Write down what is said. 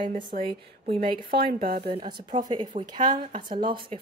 Famously, "We make fine bourbon at a profit if we can, at a loss if